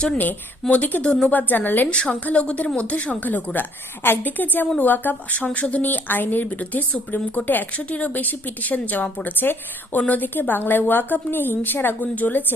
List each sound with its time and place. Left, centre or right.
0.7 s a woman's voice: left
1.9 s a woman's voice: centre